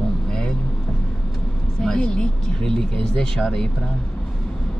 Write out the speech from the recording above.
Velho. Isso é relíquia. Relíquia, eles deixaram aí pra.